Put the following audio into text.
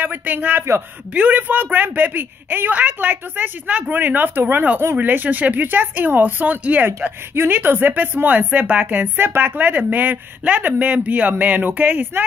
Everything, have your beautiful grandbaby, and you act like to say she's not grown enough to run her own relationship. You just in her son ear. You need to zip it small and sit back and sit back. Let the man be a man, okay? He's not.